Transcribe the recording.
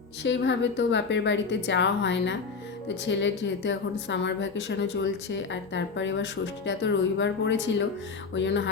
সেইভাবে তো বাপের বাড়িতে যাওয়া হয় না। তো ছেলের যেহেতু এখন সামার ভ্যাকেশনও চলছে, আর তারপর এবার ষষ্ঠীটা তো রবিবার পড়েছিল, ওই জন্য।